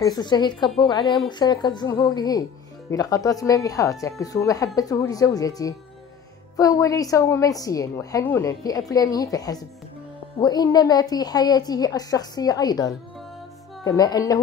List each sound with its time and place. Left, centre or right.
0.0 s a woman's voice: centre